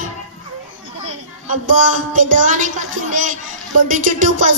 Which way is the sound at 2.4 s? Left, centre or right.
Right.